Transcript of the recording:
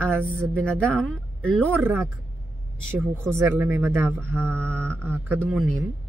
אז בן אדם לא רק שהוא חוזר לממדיו הקדמונים,